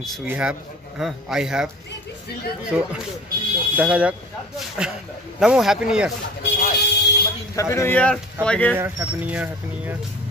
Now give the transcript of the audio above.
We have, হ্যাঁ, I have. So দেখা যাক। Damu, happy new year. Happy new year সবাইকে। Happy new year, happy new year.